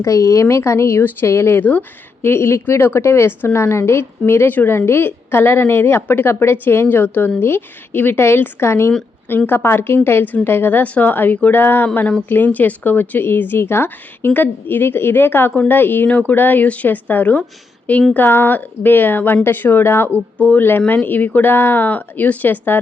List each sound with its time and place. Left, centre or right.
0.0 s speech: left